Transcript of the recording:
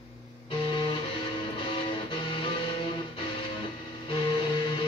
(no speech)